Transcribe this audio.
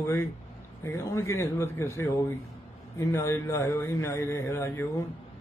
गई, लेकिन उनकी निस्बत किससे होगी? इन्ना लिल्लाहि व इन्ना इलैहि राजिऊन।